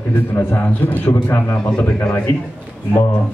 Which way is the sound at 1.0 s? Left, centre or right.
Left.